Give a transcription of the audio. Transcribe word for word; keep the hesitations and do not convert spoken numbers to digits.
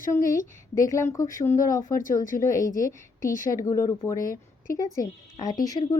সঙ্গেই দেখলাম খুব সুন্দর অফার চলছিল এই যে টি শার্টগুলোর উপরে, ঠিক আছে। আর টি শার্টগুলো।